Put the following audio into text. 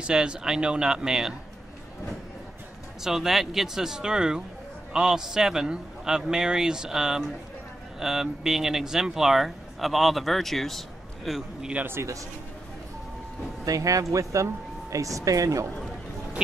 Says, I know not man. So that gets us through all seven of Mary's being an exemplar of all the virtues. Ooh, you got to see this. They have with them a spaniel.